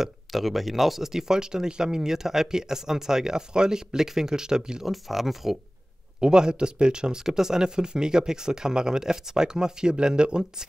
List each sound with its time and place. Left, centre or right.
0.3 s speech: centre
1.1 s speech: centre
4.8 s speech: centre
6.2 s speech: right
7.2 s speech: centre; by 10.4 s right